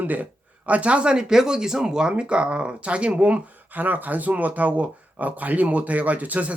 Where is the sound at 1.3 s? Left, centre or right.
Centre; by 3.4 s right.